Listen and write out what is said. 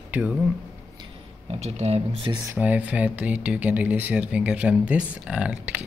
2. After typing 65532, you can release your finger from this Alt key.